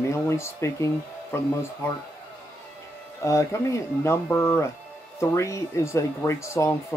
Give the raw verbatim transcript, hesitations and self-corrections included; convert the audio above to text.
Mainly speaking, for the most part. Uh, coming at number three is a great song from